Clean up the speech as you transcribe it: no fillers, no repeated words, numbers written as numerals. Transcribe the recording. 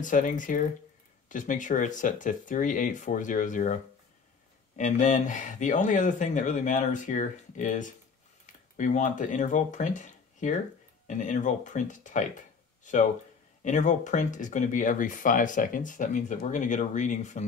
Settings here, just make sure it's set to 38400. And then the only other thing that really matters here is we want the interval print here and the interval print type. So interval print is going to be every 5 seconds. That means that we're going to get a reading from